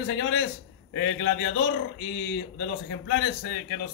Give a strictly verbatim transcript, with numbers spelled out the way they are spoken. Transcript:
Señores, el gladiador y de los ejemplares eh, que nos